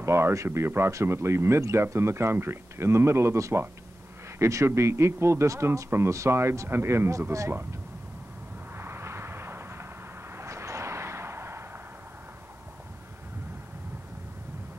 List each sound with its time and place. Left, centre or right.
0.0 s speech: right
7.1 s speech: right
8.7 s vehicle: right